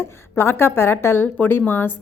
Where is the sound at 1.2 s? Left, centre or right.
Left.